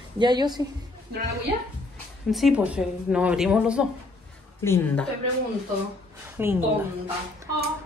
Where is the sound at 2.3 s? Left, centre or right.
Centre.